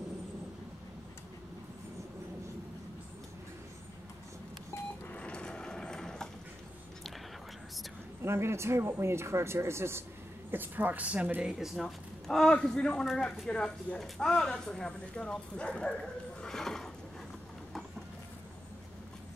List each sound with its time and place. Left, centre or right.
5.1 s a sound: centre
8.2 s speech: right
10.5 s speech: right
11.5 s speech: centre
12.3 s a man's voice: centre